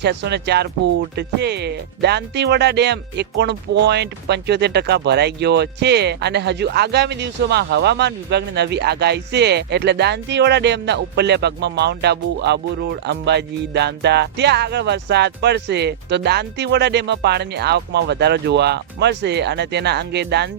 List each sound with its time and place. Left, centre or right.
0.0 s speech: right